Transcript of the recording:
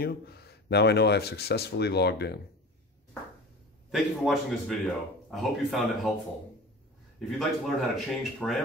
Now I know I've successfully logged in. Thank you for watching this video. I hope you found it helpful. If you'd like to learn how to change parameters,